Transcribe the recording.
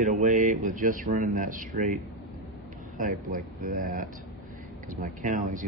Get away with just running that straight pipe like that, because my cowlings, you